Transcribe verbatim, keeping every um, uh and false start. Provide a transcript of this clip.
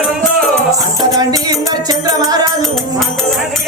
అంతదండి ఇందరు చంద్రమహారాజు.